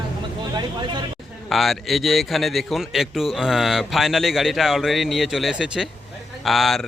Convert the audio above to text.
আর এই যে এখানে দেখুন একটু ফাইনালি গাড়িটা অলরেডি নিয়ে চলে এসেছে। আর